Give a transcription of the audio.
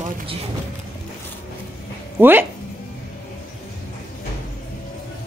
Oggi. Uè!